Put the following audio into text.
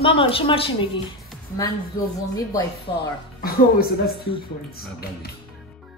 مامان، شما چی می‌گی؟ من دومی by far. Oh, so that's 2 points. اولی.